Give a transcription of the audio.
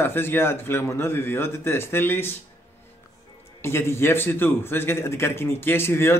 Θες για αντιφλεγμονώδη ιδιότητες, θέλεις για τη γεύση του, θες για αντικαρκινικές ιδιότητες.